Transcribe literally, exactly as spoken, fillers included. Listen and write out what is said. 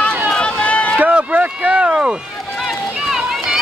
Go, Brick, go!